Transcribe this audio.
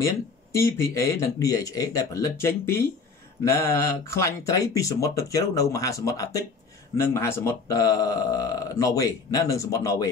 មាន EPA និង DHA ដែលផលិតចេញពីណាខ្លាញ់ត្រីពីសមុទ្រទឹកជ្រៅនៅមហាសមុទ្រអាទិកនិងមហាសមុទ្រណ័រវេណានិងសមុទ្រណ័រវេ។